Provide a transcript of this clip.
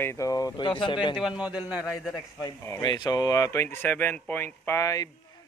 Ito, 27. 2021 model na Raider X5. Okay, so 27.5.